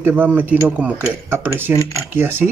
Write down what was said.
Te va metido como que a presión aquí así.